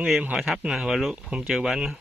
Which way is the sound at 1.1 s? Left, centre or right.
Centre.